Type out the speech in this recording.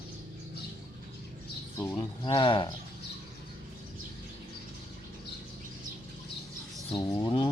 05 0